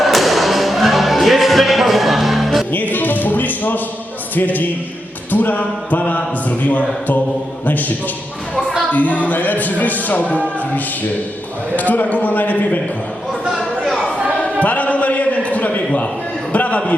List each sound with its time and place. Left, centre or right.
0.0 s music: centre
2.7 s music: left
4.4 s a man's voice: left
11.8 s a man's voice: left
14.6 s a man's voice: left
16.5 s a sound: left